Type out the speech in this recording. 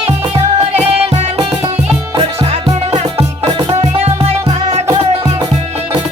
ওরে নানি, তোর সাধের নাতি করলো আমায় পাগলিনী।